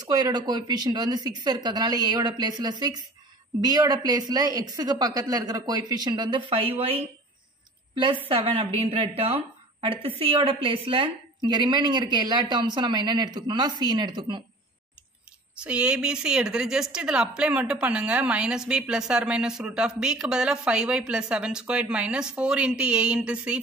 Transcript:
ஸ்கொயரோட கோஎஃபிஷியன்ட் வந்து சிக்ஸ் இருக்கிறதுனால ஏயோட பிளேஸில் சிக்ஸ், பியோட பிளேஸில் எக்ஸுக்கு பக்கத்தில் இருக்கிற கோஎஃபிஷியன்ட் வந்து 5y plus 7 அப்படின்ற டேர்ம். அடுத்து சியோட பிளேஸில் இங்கே ரிமைனிங் இருக்க எல்லா டேர்ம்ஸும் நம்ம என்னென்னு எடுத்துக்கணும்னா சின்னு எடுத்துக்கணும். ஸோ ஏபிசி எடுத்துட்டு ஜஸ்ட் இதில் அப்ளை மட்டும் பண்ணுங்கள். Minus b plus or minus root of பிக்கு பதிலாக 5y plus 7 square minus four into a into c.